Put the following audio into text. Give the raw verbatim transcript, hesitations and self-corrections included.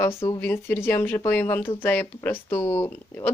Osób, więc stwierdziłam, że powiem wam to tutaj po prostu.